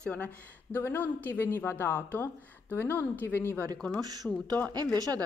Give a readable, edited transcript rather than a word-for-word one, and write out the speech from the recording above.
Dove non ti veniva dato, dove non ti veniva riconosciuto e invece adesso.